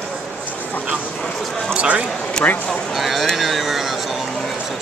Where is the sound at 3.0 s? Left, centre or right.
Centre.